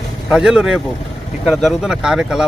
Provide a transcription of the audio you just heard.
ప్రజలు రేపు ఇక్కడ జరుగుతున్న కార్యకలాపాలు.